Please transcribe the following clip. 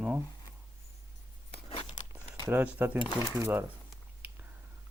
Ну, треба читати інструкцію зараз.